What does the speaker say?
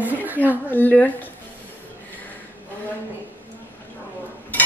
Ja, løk.